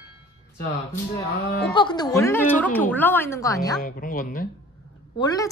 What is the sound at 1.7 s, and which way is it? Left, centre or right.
A woman's voice, centre.